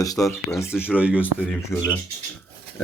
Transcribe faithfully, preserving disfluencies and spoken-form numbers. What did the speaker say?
Arkadaşlar, ben size şurayı göstereyim şöyle.